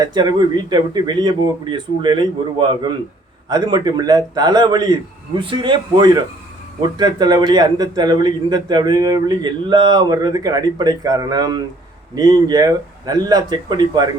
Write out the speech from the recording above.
சச்சரவு, வீட்டை விட்டு வெளியே போகக்கூடிய சூழ்நிலை உருவாகும். அது மட்டும் இல்லை, தலைவலி உசுரே போயிடும். ஒற்றை தலைவலி, அந்த தலைவலி, இந்த தலைவலி எல்லாம் வர்றதுக்கு அடிப்படை காரணம் நீங்கள் நல்லா செக் பண்ணி பாருங்க.